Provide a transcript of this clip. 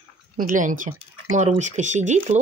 Гляньте, Маруська сидит,